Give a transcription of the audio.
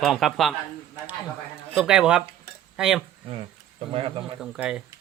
พร้อมครับพร้อม ต้มไก่บ่ครับช่างเอ็ม ต้มไก่ครับต้มไก่ ต้มไก่